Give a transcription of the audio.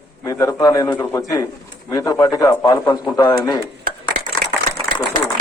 మీ తరఫున నేను ఇక్కడికి వచ్చి మీతో పాటుగా పాలు పంచుకుంటానని చెప్తూ.